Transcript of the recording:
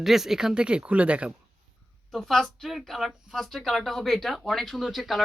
Dress এখান থেকে খুলে দেখাবো। তো ফার্স্টের কালারটা হবে এটা, অনেক সুন্দর হচ্ছে।